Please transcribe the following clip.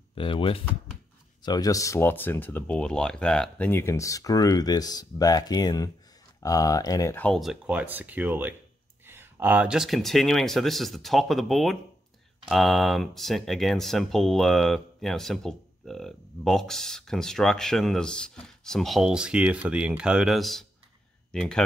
Bear with. So it just slots into the board like that. Then you can screw this back in and it holds it quite securely. Just continuing, so this is the top of the board. Again, simple, simple box construction. There's some holes here for the encoders. The